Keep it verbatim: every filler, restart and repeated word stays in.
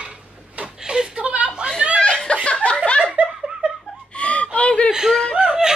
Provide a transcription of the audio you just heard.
It's come out my nose. Oh, I'm gonna cry.